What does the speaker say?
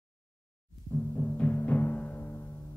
(no speech)